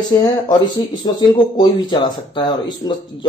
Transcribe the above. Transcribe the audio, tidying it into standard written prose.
से है और इस मशीन को कोई भी चला सकता है। और